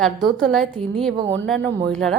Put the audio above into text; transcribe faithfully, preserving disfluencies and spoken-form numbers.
তার দোতলায় তিনি এবং অন্যান্য মহিলারা।